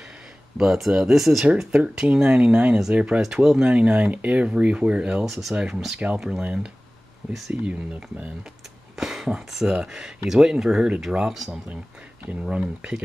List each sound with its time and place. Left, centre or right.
0.6 s speech: centre
5.2 s speech: centre
8.9 s speech: centre